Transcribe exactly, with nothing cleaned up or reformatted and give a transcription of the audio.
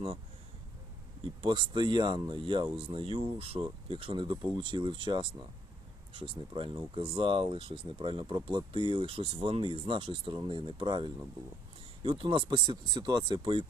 І постійно я узнаю, що якщо недополучили вчасно, щось неправильно указали, щось неправильно проплатили, щось вони з нашої сторони неправильно було. І от у нас по сі- ситуація по.